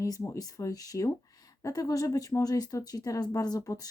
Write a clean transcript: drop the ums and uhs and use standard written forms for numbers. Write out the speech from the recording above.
I swoich sił, dlatego że być może jest to Ci teraz bardzo potrzebne.